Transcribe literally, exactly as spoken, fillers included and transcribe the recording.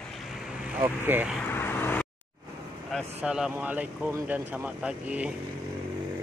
Okey. Assalamualaikum dan selamat pagi.